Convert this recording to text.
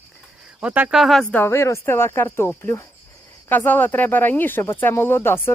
Отака газда виростила картоплю. Казала, треба раніше, бо це молода.